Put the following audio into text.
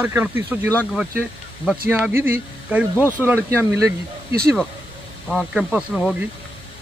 के 38 जिला के बच्चे बच्चियाँ अभी भी करीब 200 लड़कियाँ मिलेगी इसी वक्त कैंपस में होगी।